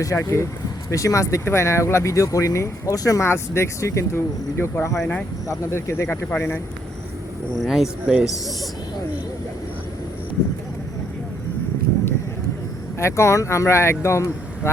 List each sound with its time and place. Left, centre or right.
0.0 s speech: left
3.2 s speech: left
7.6 s speech: centre
13.0 s speech: left